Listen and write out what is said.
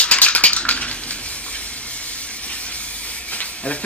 At a